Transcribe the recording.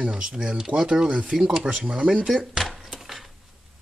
Menos del 4, del 5 aproximadamente.